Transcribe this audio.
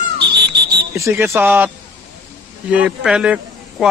इसी के साथ ये पहले।